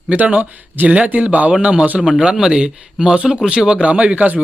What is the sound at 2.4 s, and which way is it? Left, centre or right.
Speech, centre.